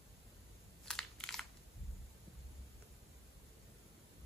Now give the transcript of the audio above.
(no speech)